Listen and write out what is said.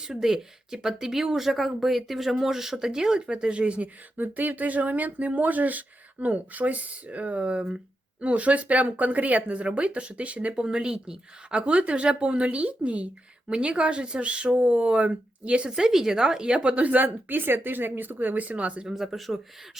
Сюди. Типа, тобі вже как бы, ти вже можеш щось делать в этой жизни, но ти в той же момент не можеш, ну, щось прям конкретне зробити, то що ти ще неповнолітній. А коли ти вже повнолітній, мені кажеться, що є оце відео, да? І я потім після тижня, як мені стукне 18, вам запишу.